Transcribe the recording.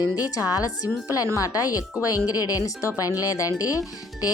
చాలా సింపుల్ అనమాట, ఎక్కువ ఇంగ్రీడియంట్స్తో పని లేదండి.